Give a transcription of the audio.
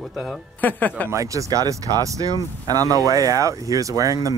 What the hell? So Mike just got his costume, and on the way out, he was wearing the